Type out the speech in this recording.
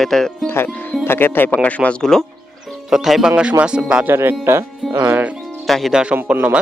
হয়ে থাকে থাই পাঙ্গাস মাছগুলো। তো থাই পাঙ্গাস মাছ বাজারে একটা চাহিদা সম্পন্ন মাছ।